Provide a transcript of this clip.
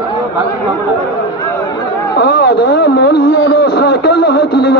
De, mon hiye do cycle no hai tili.